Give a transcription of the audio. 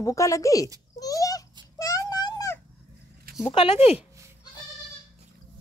Buka lagi? Buka lagi?